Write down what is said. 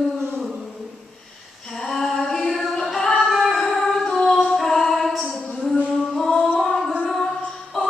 Have you ever heard the wolf cry to the blue corn moon?